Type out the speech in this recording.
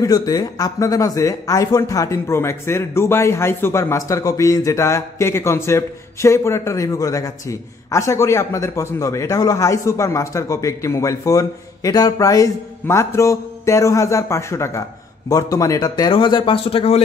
ভিডিওতে আপনাদের মাঝে আইফোন 13 প্রো ম্যাক্সের Dubai high super master copy, যেটা কে কে কনসেপ্ট, সেই প্রোডাক্টটা রিভিউ করে দেখাচ্ছি। আশা করি আপনাদের পছন্দ হবে। এটা হলো high super master copy একটি মোবাইল ফোন। এটার প্রাইস মাত্র 13,500 টাকা। বর্তমানে এটা 13,500 টাকা হলে।